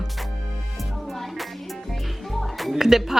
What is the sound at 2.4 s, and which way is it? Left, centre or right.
Music, centre.